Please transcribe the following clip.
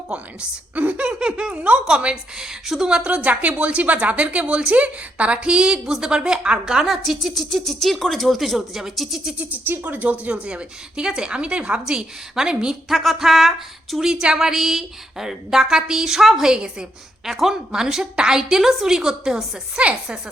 Comments, no comments. শুধুমাত্র যাকে বলছি বা যাদেরকে বলছি তারা ঠিক বুঝতে পারবে। আর গানা চিচি চিচি চিচির করে জ্বলতে জ্বলতে যাবে, চিচি চিচি চিচির করে জ্বলতে জ্বলতে যাবে, ঠিক আছে? আমি তাই ভাবছি, মানে মিথ্যা কথা, চুরি চামারি, ডাকাতি সব হয়ে গেছে, এখন মানুষের টাইটেলও চুরি করতে হচ্ছে। সে সে।